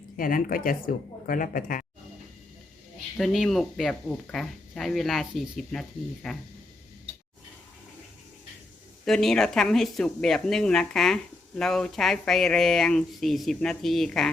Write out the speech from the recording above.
แค่นั้นก็จะสุกก็รับประทาน ตัวนี้หมกแบบอบค่ะ ใช้เวลา 40 นาทีค่ะ ตัวนี้เราทำให้สุกแบบนึ่งนะคะ เราใช้ไฟแรง 40 นาทีค่ะ